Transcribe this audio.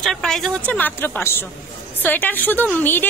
এটার প্রাইস হচ্ছে মাত্র 500। সো এটার শুধু মিডে।